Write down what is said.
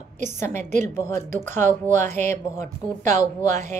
इस समय दिल बहुत दुखा हुआ है, बहुत टूटा हुआ है।